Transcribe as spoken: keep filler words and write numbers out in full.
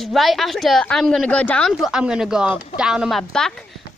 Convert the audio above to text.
Right after, I'm gonna go down, but I'm gonna go down on my back.